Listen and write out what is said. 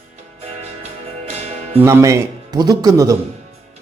നമ്മെ പുതുക്കുന്നതും.